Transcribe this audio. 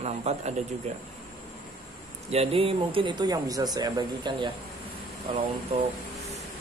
64 ada juga. Jadi mungkin itu yang bisa saya bagikan ya. Kalau untuk